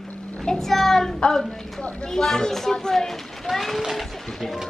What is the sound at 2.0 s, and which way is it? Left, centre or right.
A child's voice, centre.